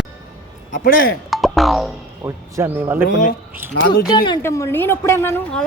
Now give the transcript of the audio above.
అప్పుడే వచ్చాను నీ వల్ల ఇప్పుడు నాగార్జున అంటే మరి నేను ఎప్పుడన్నాను?